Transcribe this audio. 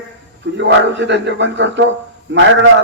तुझी वाळूचे धंदे बंद करतो, माझ्याकडे.